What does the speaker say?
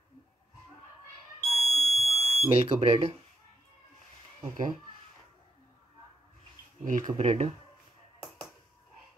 Milk bread. Okay, milk bread.